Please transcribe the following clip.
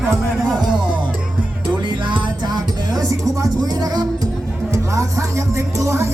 ก่อนเลยนะ โอ้โห ดูลีลาจากเหนือสิคุบาทุยนะครับ ราคายังเต็มตัวฮะ